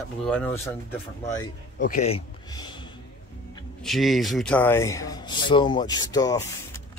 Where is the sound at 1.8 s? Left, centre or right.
Left.